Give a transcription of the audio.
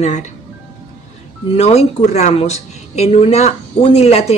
No incurramos en una unilateralidad.